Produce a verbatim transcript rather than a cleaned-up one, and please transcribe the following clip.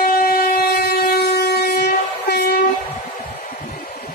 (no speech)